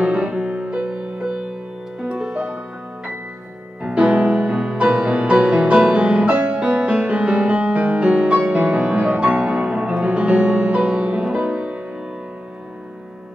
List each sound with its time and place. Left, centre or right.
0.0 s music: right
2.3 s music: right
3.8 s music: centre